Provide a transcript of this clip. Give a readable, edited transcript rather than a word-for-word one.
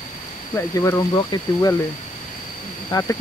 Lĕ chi wa rombok ki ti wel le. Atik.